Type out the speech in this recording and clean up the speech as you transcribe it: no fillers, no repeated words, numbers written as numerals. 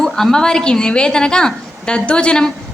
అమ్మవారికి నివేదనగా దద్దోజనం.